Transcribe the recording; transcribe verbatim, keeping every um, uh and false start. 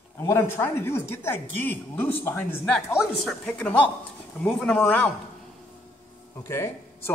And what I'm trying to do is get that gi loose behind his neck. I'll even start picking him up and moving him around. Okay? So.